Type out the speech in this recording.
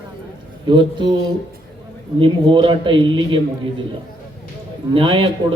ಇವತ್ತು ನಿಮ್ಮ ಹೋರಾಟ ಇಲ್ಲಿಗೆ ಮುಗಿಯುವುದಿಲ್ಲ. ನ್ಯಾಯ ಕೊಡ.